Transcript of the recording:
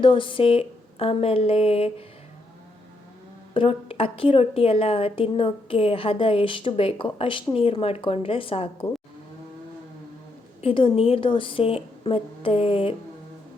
ದೋಸೆ ಆಮೇಲೆ ರೊಟ್ಟಿ, ಅಕ್ಕಿ ರೊಟ್ಟಿ ಎಲ್ಲ ತಿನ್ನೋಕ್ಕೆ ಹದ ಎಷ್ಟು ಬೇಕೋ ಅಷ್ಟು ನೀರು ಮಾಡಿಕೊಂಡ್ರೆ ಸಾಕು. ಇದು ನೀರು ದೋಸೆ ಮತ್ತು.